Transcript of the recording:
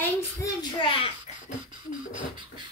Change the track.